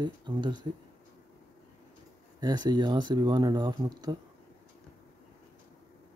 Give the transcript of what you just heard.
अंदर से ऐसे, यहाँ से भी 1.5 नुक्ता।